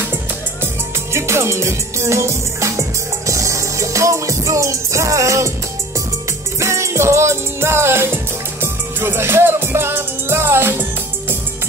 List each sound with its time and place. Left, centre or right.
1.1 s music: right
6.6 s music: right